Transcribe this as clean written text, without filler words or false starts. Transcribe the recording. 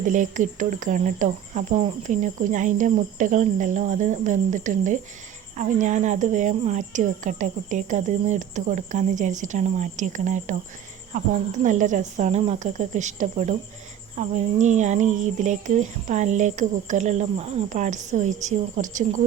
ഇതിലേക്ക് ഇട്ട് കൊടുക്കുകയാണ് കേട്ടോ. അപ്പോൾ പിന്നെ അതിന്റെ മുട്ടകളുണ്ടല്ലോ, അത് വെന്തിട്ടുണ്ട്. അപ്പോൾ ഞാനത് വേഗം മാറ്റി വെക്കട്ടെ, കുട്ടികൾക്ക് അതിൽ നിന്ന് എടുത്ത് കൊടുക്കാമെന്ന് വിചാരിച്ചിട്ടാണ് മാറ്റി വെക്കണത് കേട്ടോ. അപ്പോൾ അത് നല്ല രസമാണ്, മക്കൾക്കൊക്കെ ഇഷ്ടപ്പെടും. അപ്പോൾ ഇനി ഞാൻ ഈ ഇതിലേക്ക് പാനിലേക്ക് കുക്കറിലുള്ള പാർട്സ് ഒഴിച്ച് കുറച്ചും കൂടി.